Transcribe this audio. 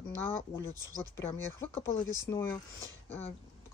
На улицу. Вот прям я их выкопала весною.